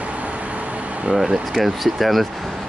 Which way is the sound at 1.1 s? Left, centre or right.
Centre.